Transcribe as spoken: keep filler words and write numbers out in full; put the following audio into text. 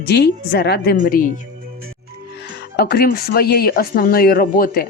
Дій заради мрій. Окрім своєї основної роботи.